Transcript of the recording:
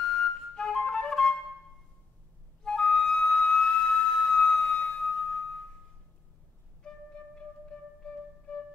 (no speech)